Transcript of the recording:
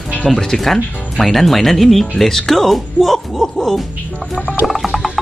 Membersihkan mainan-mainan ini. Let's go. Wow, wow, wow.